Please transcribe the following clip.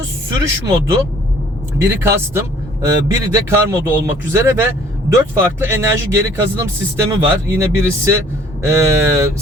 Sürüş modu, biri custom, biri de car modu olmak üzere ve 4 farklı enerji geri kazanım sistemi var. Yine birisi